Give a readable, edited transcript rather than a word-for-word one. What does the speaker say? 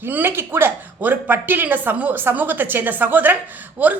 இன்னைக்கு கூட ஒரு பட்டியலின சமூகத்தை சேர்ந்த சகோதரன் ஒரு